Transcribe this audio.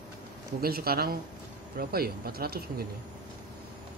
Mungkin sekarang berapa ya? 400 mungkin ya.